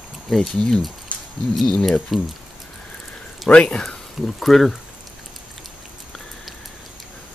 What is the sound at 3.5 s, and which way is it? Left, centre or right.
Speech, left.